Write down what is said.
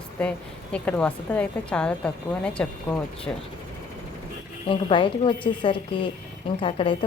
ఇక్కడ వసతులు అయితే చాలా తక్కువనే చెప్పుకోవచ్చు. ఇంక బయటకు వచ్చేసరికి ఇంకా అక్కడైతే.